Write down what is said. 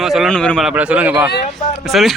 சொல்லணும்னு விரும்பல. சொல்லுங்கப்பா, சொல்லுங்க.